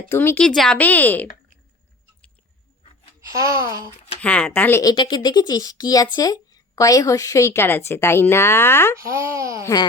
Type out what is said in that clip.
তুমি কি যাবে? হ্যাঁ। হ্যাঁ, তাহলে এটাকে দেখেছিস কি আছে? কয়ে হস্যইকার আছে, তাই না? হ্যাঁ। হ্যাঁ।